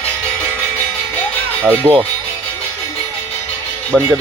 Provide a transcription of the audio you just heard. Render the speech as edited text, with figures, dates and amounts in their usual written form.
હાલ ગો, બંધ કરી.